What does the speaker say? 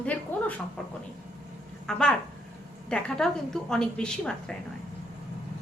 কোনো সম্পর্ক নেই। আবার দেখাটাও কিন্তু অনেক বেশি মাত্রায় নয়।